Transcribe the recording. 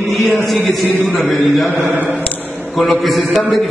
Día sigue siendo una realidad, con lo que se están verificando.